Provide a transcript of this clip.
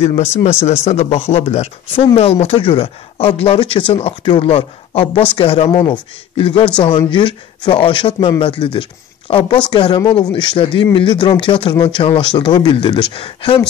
Edilməsi məsələsinə də baxıla bilər. Son məlumata görə adları keçən aktyorlar Abbas Qəhrəmanov, İlqar Cahangir və Ayşad Məmmədlidir. Abbas Qəhrəmanovun işlədiyi Milli Dram Teatrından kənarlaşdırıldığı bildirilir. Həmçinin.